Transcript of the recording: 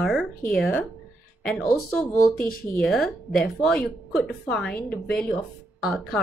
here and also voltage here. Therefore, you could find the value of current.